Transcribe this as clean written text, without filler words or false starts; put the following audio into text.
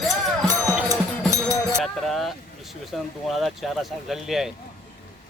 यात्रा इसवी सन 2004ला चालू झालेली आहे.